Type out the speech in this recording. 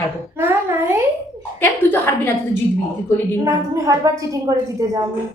হারবো। না না, এই। কেন? তুই তো হারবি না, তুই তো জিতবি। তুই করলি ডিম। না, তুমি হারবার চিটিং করে জিতে যাও। আমি।